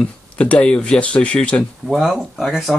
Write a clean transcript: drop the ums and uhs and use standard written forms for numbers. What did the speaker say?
The day of yesterday's shooting. Well, I guess